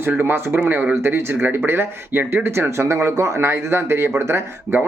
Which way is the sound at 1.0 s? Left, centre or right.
Right.